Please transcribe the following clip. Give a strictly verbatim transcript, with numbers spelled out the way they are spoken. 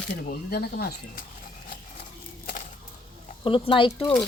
হলুদ না একটু।